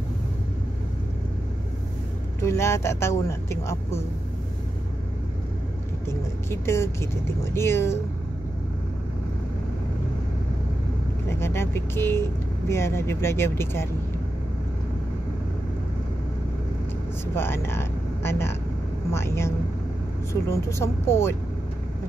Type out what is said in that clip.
Itulah tak tahu nak tengok apa. Dia tengok kita, kita tengok dia. Kadang-kadang fikir biarlah dia belajar berdikari. Sebab anak mak yang sulung tu semput.